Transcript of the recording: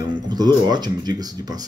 Um computador ótimo, diga-se de passagem.